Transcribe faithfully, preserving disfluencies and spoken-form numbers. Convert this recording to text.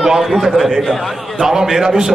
वो आखिरी तक रहेगा। दावा मेरा भी।